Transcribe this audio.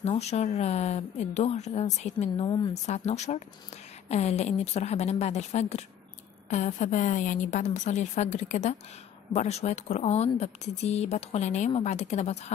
12 الظهر. أنا صحيت من النوم الساعة 12، لاني بصراحة بنام بعد الفجر، يعني بعد ما أصلي الفجر كده بقرا شوية قرآن، ببتدي بدخل أنام، وبعد كده بصحى.